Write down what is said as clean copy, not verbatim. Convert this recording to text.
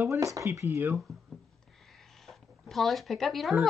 What is PPU? Polished pickup? You don't know.